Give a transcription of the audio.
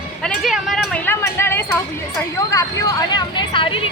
અને જે અમારા મહિલા મંડળે સહયોગ આપ્યો અને અમને સારી રીતે.